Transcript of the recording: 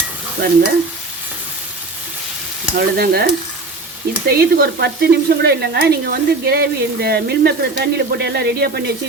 பாருங்கள், அவ்வளோதாங்க. இது செய்யறதுக்கு ஒரு 10 நிமிஷம் கூட இல்லைங்க. நீங்கள் வந்து கிரேவி இந்த மில் மேக்கரை தண்ணியில் போட்டு எல்லாம் ரெடியாக பண்ணி வச்சு.